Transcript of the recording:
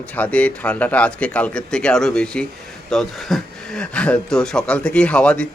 ছাদে ঠান্ডাটা আজকে কালকের থেকে আরও বেশি। তো তো সকাল থেকেই হাওয়া দিচ্ছে।